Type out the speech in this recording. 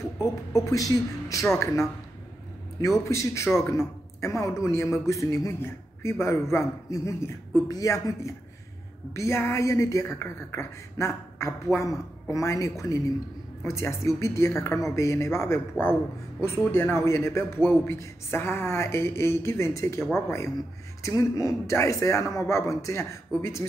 Ɔpush truck no, nea ɔpush truck no ɛma wode wo nneɛma gu so ne ho hia. Wheelbarrow wura no ne ho hia. Obiara ho hia. Biara yɛ ne deɛ kakra kakra na aboa ama ɔman no rekɔ n'anim. Wote ase? Obi deɛ kakra na ɔbɛyɛ no, ɛbɛ abɛboa wo. Wo nso wo deɛ no a woyɛ no, ɛbɛboa obi. Saa ɛyɛ give and take, yɛboaboa yɛn ho. Nti mo gyae sɛ ɛyɛ a na moaba abɔnten a obi tumi.